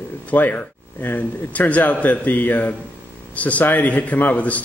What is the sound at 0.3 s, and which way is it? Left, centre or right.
A man's voice, left.